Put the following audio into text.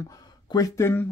Question.